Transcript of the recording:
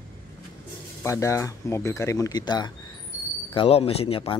pada mobil Karimun kita kalau mesinnya panas.